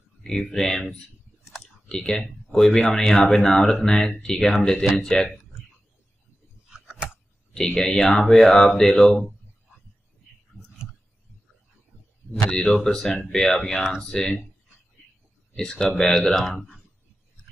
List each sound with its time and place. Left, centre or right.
0.2 s speech: centre
1.4 s clicking: centre
1.9 s speech: centre
7.5 s speech: centre
12.3 s speech: centre
15.5 s speech: centre